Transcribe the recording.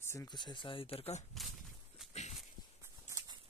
Scene कुछ ऐसा है इधर का।